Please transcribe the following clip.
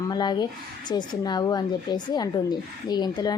అమ్మలాగే చేస్తున్నావు అని చెప్పేసి అంటుంది. ఇక ఇంతలో.